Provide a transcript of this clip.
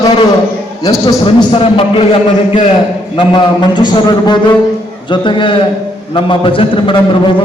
ಅವರು ಎಷ್ಟು ಶ್ರಮಿಸ್ತಾರೆ ಮಕ್ಕಳಿಗೆ ಅನ್ನೋದಕ್ಕೆ ನಮ್ಮ ಮಂಜು ಸರ್ ಇರ್ಬೋದು, ಜೊತೆಗೆ ನಮ್ಮ ಭಜಂತ್ರಿ ಮೇಡಮ್ ಇರ್ಬೋದು.